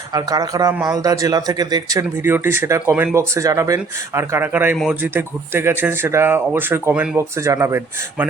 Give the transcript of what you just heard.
আর কারা কারা মালদা জেলা থেকে দেখছেন ভিডিওটি সেটা কমেন্ট বক্সে জানাবেন। আর কারা কারা এই মসজিদে ঘুরতে গেছেন সেটা অবশ্যই কমেন্ট বক্সে জানাবেন। মানে।